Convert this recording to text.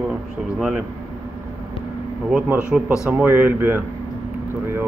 Чтобы знали. Вот маршрут по самой Эльбе, который я